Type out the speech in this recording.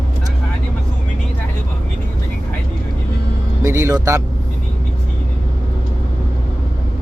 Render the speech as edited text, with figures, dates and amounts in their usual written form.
สาขานี้มันสู้มินิได้หรือเปล่า มินิมันยังขายดีกว่านี้เลย มินิโลตัส มินิบิ๊กซีเนี่ย